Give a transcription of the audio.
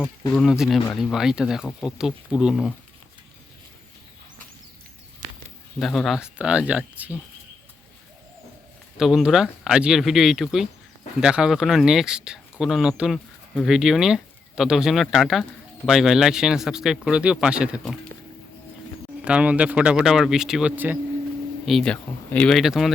পুরোনো দিনের বাড়ি, বাড়িটা দেখো কত পুরনো। দেখো রাস্তা যাচ্ছি। তো বন্ধুরা, আজকের ভিডিও এইটুকুই। দেখা হবে কোনো নেক্সট কোনো নতুন ভিডিও নিয়ে। ততক্ষণ জন্য tata, bye bye. Like, share, subscribe করে দিও, পাশে থেকো। তার মধ্যে ফোটা ফোটা আবার বৃষ্টি পড়ছে। এই দেখো, এই বাড়িটা তোমাদের।